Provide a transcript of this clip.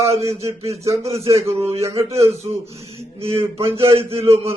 అని చెప్పి చంద్రశేఖరు, వెంకటేశు, నీ పంచాయతీలో మన.